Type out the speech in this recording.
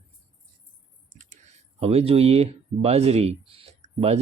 હવે જોઈએ બાજરી.